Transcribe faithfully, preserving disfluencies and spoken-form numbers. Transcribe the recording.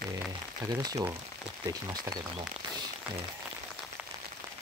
えー、武田氏を追ってきましたけども、えー。